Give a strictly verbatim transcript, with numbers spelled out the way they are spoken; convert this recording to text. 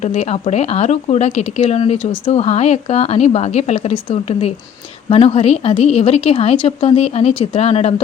ఉంటుంది. అప్పుడే ఆరు కూడా కిటికీలో నుండి చూస్తూ హాయ్ అక్క అని భాగ్య పలకరిస్తూ ఉంటుంది. మనోహరి అది ఎవరికి హాయ్ చెప్తోంది అని చిత్ర అనడంతో.